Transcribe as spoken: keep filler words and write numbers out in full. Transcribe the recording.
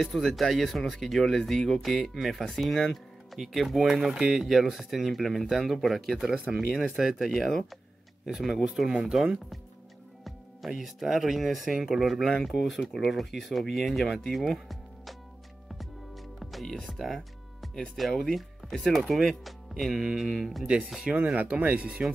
Estos detalles son los que yo les digo que me fascinan y qué bueno que ya los estén implementando. Por aquí atrás también está detallado. Eso me gustó un montón. Ahí está, rines en color blanco, su color rojizo bien llamativo. Ahí está este Audi. Este lo tuve en decisión, en la toma de decisión.